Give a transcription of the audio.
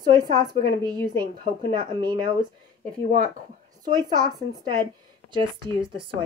Soy sauce, we're going to be using coconut aminos. If you want soy sauce instead, just use the soy.